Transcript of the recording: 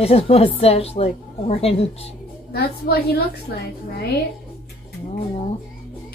His mustache like orange? That's what he looks like, right? I don't know.